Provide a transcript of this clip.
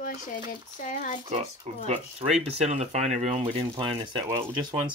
It's so hard to We've got 3% on the phone, everyone. We didn't plan this that well. Just one.